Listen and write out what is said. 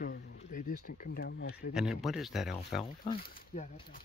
They just didn't come down last. And then what is that, alfalfa? Yeah, that's alfalfa.